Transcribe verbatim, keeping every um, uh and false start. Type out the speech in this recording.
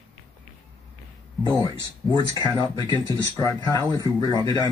Boys, words cannot begin to describe how infuriated I